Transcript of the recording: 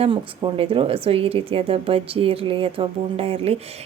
ಮುಗಿಸ್ಕೊಂಡಿದ್ರು. So ಈ ರೀತಿಯಾದ ಬಜ್ಜಿ ಇರಲಿ ಅಥವಾ ಬೋಂಡ ಇರಲಿ.